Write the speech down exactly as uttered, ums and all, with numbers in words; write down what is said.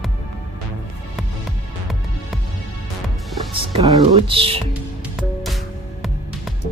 Scaroach.